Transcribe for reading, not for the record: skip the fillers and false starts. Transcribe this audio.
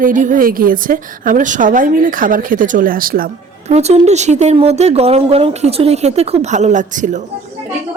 Ready হয়ে গিয়েছে। আমরা সবাই মিলে খাবার খেতে চলে আসলাম। প্রচণ্ড শীতের মধ্যে গরম গরম খিচুড়ি খেতে খুব ভালো লাগছিল।